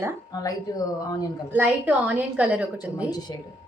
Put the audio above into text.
Light onion colour. Light onion colour ఒకటి ఉంది. మంచి షేడ్.